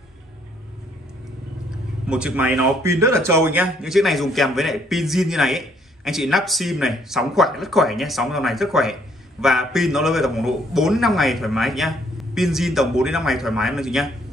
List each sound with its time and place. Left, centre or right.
2.0 s speech: centre